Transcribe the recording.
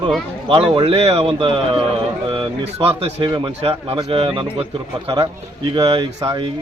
ಭಾಳ ಒಳ್ಳೆಯ ಒಂದು ನಿಸ್ವಾರ್ಥ ಸೇವೆ ಮನುಷ್ಯ. ನನಗೆ ಗೊತ್ತಿರೋ ಪ್ರಕಾರ ಈಗ ಈಗ.